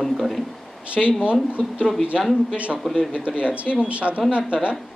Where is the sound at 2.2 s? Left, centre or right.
Centre.